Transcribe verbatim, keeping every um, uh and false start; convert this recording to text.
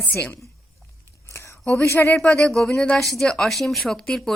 আছে। অভিসারের পদে গোবিন্দ দাস যে অসীম শক্তির।